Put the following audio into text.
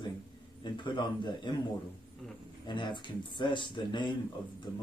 And put on the immortal, and have confessed the name of the